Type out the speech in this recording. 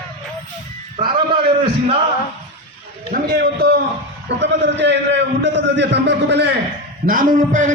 ಪ್ರಾರಂಭ ಆಗಿರೋದ್ರಿಂದ ನಮಗೆ ಇವತ್ತು ಪ್ರಥಮ ದರ್ಜೆ ಅಂದರೆ ಉನ್ನತ ದರ್ಜೆಯ ತಂಬಾಕು ಬೆಲೆ 400 ರೂಪಾಯಿ.